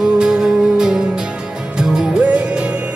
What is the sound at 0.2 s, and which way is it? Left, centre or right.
Music, centre.